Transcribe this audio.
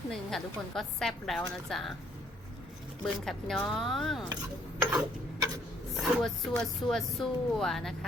นึงค่ะ ทุกคนก็แซ่บแล้วนะจ๊ะ เบิ่งค่ะพี่น้อง ซัวซัวซัวซัวนะคะ